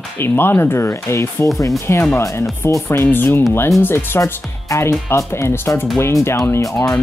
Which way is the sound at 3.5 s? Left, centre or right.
Left.